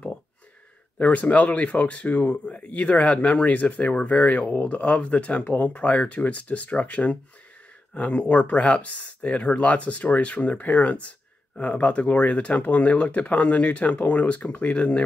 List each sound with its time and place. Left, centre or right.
0.9 s speech: left